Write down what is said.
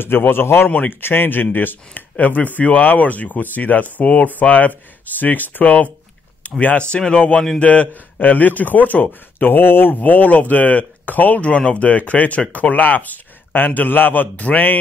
There was a harmonic change in this. Every few hours you could see that 4, 5, 6, 12. We had similar one in the Little Trichorto. The whole wall of the cauldron of the crater collapsed and the lava drained.